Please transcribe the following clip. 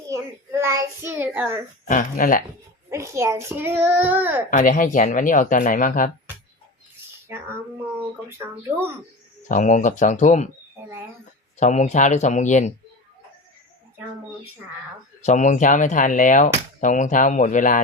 เขียนรายชื่อเหรอ อ่ะนั่นแหละ ไม่เขียนชื่อ อ่ะเดี๋ยวให้เขียนวันนี้ออกตอนไหนบ้างครับ 2 โมงกับ2 ทุ่ม 2 โมงกับ2 ทุ่ม ใช่แล้ว 2 โมงเช้าหรือ2 โมงเย็น 2 โมงเช้า 2 โมงเช้าไม่ทันแล้ว2 โมงเช้าหมดเวลา